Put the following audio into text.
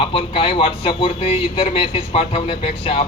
आपण काय व्हॉट्सअपवर तरी इतर मेसेज पाठवण्यापेक्षा.